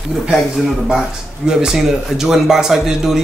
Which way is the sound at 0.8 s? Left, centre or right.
Centre.